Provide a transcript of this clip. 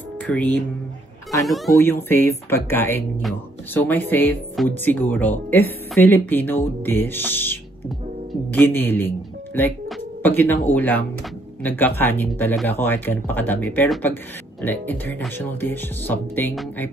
Cream. Ano po yung fave pagkain nyo? So, my fave food siguro, if Filipino dish, giniling. Like, pag yun ang ulam, nagkakanin talaga ako kahit ganun pa kadami. Pero pag like international dish, something, I